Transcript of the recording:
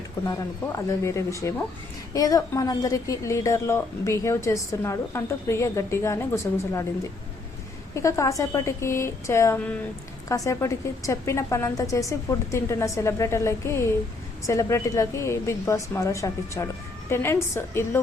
పెట్టుకున్నారనుకో, అదో వేరే విషయము. ఏదో మనందరికీ లీడర్లో బిహేవ్ చేస్తున్నాడు అంటూ ప్రియ గట్టిగానే గుసగుసలాడింది. ఇక కాసేపటికి చెప్పిన పనంతా చేసి ఫుడ్ తింటున్న సెలబ్రిటీలకి బిగ్ బాస్ మరో షాక్ ఇచ్చాడు. టెనెంట్స్ ఇల్లు.